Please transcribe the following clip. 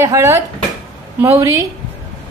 हळद, मोहरी.